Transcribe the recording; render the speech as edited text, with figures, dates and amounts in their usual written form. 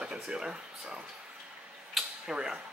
Concealer. So here we are.